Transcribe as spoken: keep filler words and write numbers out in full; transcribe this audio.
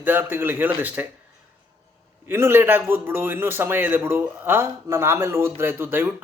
ವಿದ್ಯಾರ್ಥಿಗಳಿಗೆ ಹೇಳೋದಿಷ್ಟೇ, ಇನ್ನೂ ಲೇಟ್ ಆಗ್ಬೋದು ಬಿಡು, ಇನ್ನೂ ಸಮಯ ಇದೆ ಬಿಡು, ನಾನು ಆಮೇಲೆ ಓದಿದ್ರಾಯ್ತು, ದಯವಿಟ್ಟು.